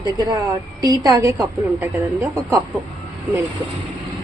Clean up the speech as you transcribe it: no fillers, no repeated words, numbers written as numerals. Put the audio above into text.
దగ్గర టీ తాగే కప్పులు ఉంటాయి కదండి, ఒక కప్పు మిల్క్.